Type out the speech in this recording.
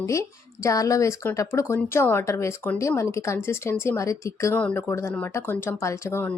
జార్లో వేసుకునేటప్పుడు కొంచెం వాటర్ వేసుకోండి. మనకి కన్సిస్టెన్సీ మరీ థిక్గా ఉండకూడదు అనమాట, కొంచెం పల్చగా.